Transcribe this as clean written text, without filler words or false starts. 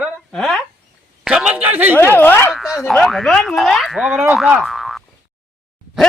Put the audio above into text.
હે? ચમત્કાર થઈ ગયો. ઓય, ઓય. ભગવાન મળે. 100 વરાળો સા.